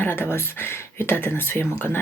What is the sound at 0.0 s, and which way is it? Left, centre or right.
Speech, left.